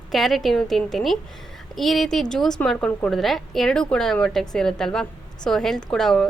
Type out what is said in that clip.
ಕ್ಯಾರೆಟಿನೂ ತಿಂತೀನಿ. ಈ ರೀತಿ ಜ್ಯೂಸ್ ಮಾಡ್ಕೊಂಡು ಕುಡಿದ್ರೆ ಎರಡೂ ಕೂಡ ನಮ್ಮ ಹೊಟ್ಟೆಗೆ ಸೇರುತ್ತಲ್ವ, ಸೊ ಹೆಲ್ತ್ ಕೂಡ.